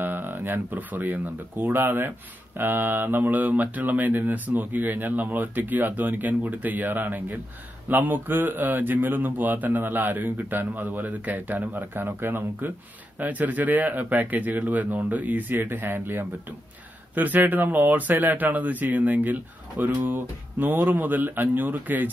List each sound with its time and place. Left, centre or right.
0.0 s speech: right